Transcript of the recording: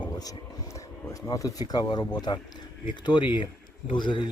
Році. Ось. Ну а тут цікава робота Вікторії, дуже.